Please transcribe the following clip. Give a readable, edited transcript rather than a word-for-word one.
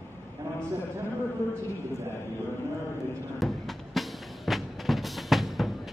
And on September 13th of that year, America turned.